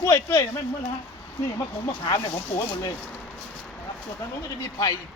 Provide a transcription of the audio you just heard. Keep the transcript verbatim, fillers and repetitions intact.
กล้วยเกล้ยแม่นหมดแล้วฮะนี่มะขงมะขามเนี่ยผมปลูกไว้หมดเลย นะครับส่วนทางนู้นก็จะมีไผ่